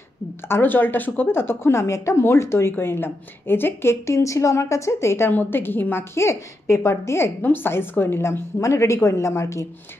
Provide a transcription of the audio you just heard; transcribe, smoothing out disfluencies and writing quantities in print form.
আরও জলটা শুকোবে ততক্ষণ আমি একটা মোল্ড তৈরি করে নিলাম। এই যে কেক টিন ছিল আমার কাছে, তো এটার মধ্যে ঘি মাখিয়ে পেপার দিয়ে একদম সাইজ করে নিলাম, মানে রেডি করে নিলাম আর কি।